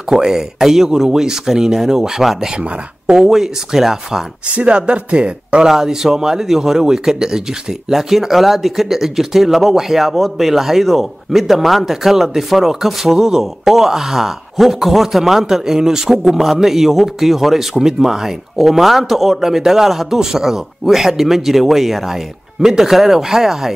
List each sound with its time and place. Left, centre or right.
0.1 s speech: centre
2.6 s speech: right
3.2 s speech: centre
4.5 s speech: right
5.7 s speech: centre